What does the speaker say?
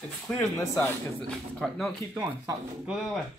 It's clear on this side because it's car. No, keep going. Stop. Go the other way.